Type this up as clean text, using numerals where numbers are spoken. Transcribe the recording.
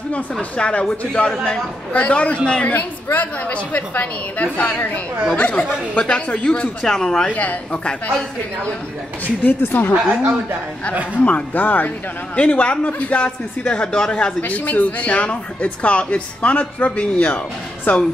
We're gonna send a shout out. What's your daughter's name? Her daughter's name. Her name's Brooklyn, but she put funny. That's not her name. Well, but that's her YouTube channel, right? Yes. Okay. I was just kidding. I wouldn't do that. She did this on her own. I would die. I don't know. Oh my God. I really don't know how. Anyway, I don't know if you guys can see that her daughter has a YouTube channel. It's called It's Funna Trevino. So.